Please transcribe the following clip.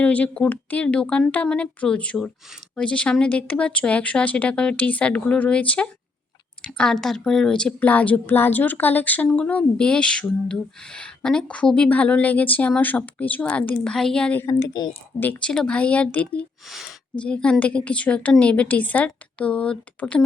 ওই যে কুর্তির দোকানটা মানে প্রচুর। ওই যে সামনে দেখতে পাচ্ছ 180 টাকার টি শার্টগুলো রয়েছে। আর তারপরে রয়েছে প্লাজো, প্লাজোর কালেকশানগুলো বেশ সুন্দর, মানে খুবই ভালো লেগেছে আমার সব কিছু। আর ভাই আর এখান থেকে দেখছিল, ভাই আর দিদি, যে এখান থেকে কিছু একটা নেবে টি শার্ট। তো প্রথমে।